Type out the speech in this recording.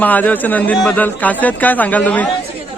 महादेवच्या नंदींबद्दल खासियत काय सांगाल तुम्ही?